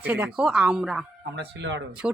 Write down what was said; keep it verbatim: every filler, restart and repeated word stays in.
সে দেখো আমরা আমরা ছিল আরো। ছোট।